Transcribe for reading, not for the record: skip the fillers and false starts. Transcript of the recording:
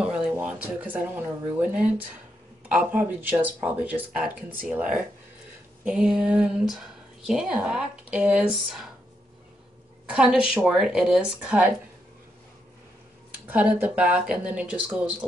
Don't really want to because I don't want to ruin it. I'll probably just add concealer. And yeah, back is kind of short. It is cut at the back, and then it just goes